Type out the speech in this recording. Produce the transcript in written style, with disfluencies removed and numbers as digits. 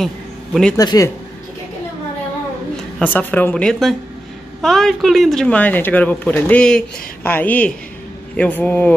Bonito, né, Fê? O que que é aquele amarelão? Açafrão bonito, né? Ai, ficou lindo demais, gente. Agora eu vou pôr ali. Aí, eu vou.